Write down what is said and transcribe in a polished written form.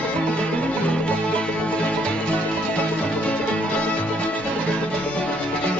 (no speech)